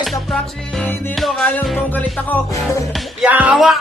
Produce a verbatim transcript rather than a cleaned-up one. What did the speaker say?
Na-prank si Nilo, kala itong galit ako. Yawa!